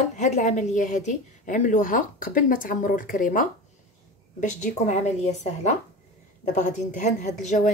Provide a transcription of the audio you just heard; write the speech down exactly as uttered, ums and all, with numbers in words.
هاد العملية هذه عملوها قبل ما تعمروا الكريمة باش تجيكم عملية سهلة. دابا غادي ندهن هاد الجوانب.